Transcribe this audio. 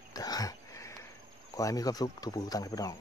ขอให้มีความสุขทุกผู้ทุกท่านครับพี่น้อง